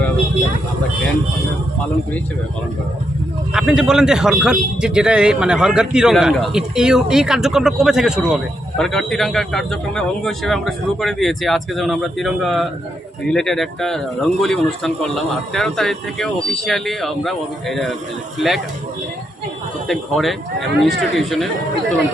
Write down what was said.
আমরা গ্র্যান্ড পালন করি, সেভাবে পালন করা হয়। আপনি যে বলেন যে হর ঘর যেটা মানে হর ঘর তিরঙ্গা, তিরঙ্গা। এই কার্যক্রমটা কবে থেকে শুরু হবে? হর ঘর তিরঙ্গা কার্যক্রমের অঙ্গ হিসেবে আমরা শুরু করে দিয়েছি। আজকে যেমন আমরা তিরঙ্গা রিলেটেড একটা রঙ্গোলি অনুষ্ঠান করলাম, আর 13 তারিখ থেকে অফিসিয়ালি আমরা ফ্ল্যাগ প্রত্যেক ঘরে এবং ইনস্টিটিউশনে উত্তোলন।